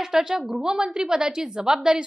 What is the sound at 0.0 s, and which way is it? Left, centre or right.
A woman's voice, centre.